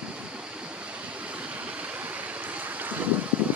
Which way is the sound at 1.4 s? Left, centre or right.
Right.